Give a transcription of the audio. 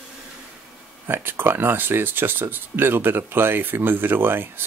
Acted quite nicely. It's just a little bit of play if you move it away.